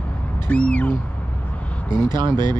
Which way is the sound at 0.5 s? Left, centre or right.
Left.